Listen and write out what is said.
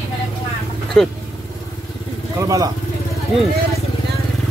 Good. Kalabala.